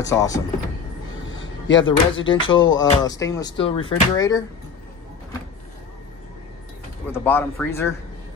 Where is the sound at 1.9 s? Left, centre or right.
Left.